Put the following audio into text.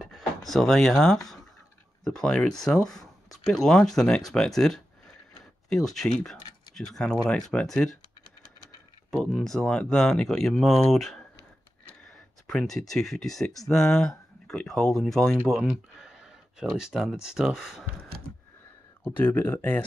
So there you have the player itself. It's a bit larger than I expected. Feels cheap, which is kind of what I expected. Buttons are like that, and you've got your mode. It's printed 256 there. You've got your hold and your volume button. Fairly standard stuff. We'll do a bit of